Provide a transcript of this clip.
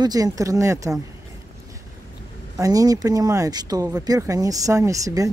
Люди интернета, они не понимают, что, во-первых, они сами себя